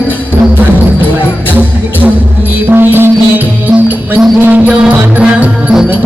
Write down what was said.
สวยจัง ที่พี่เก่งมันคือยอดรัก